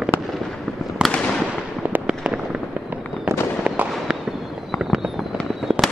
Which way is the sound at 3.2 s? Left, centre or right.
Right.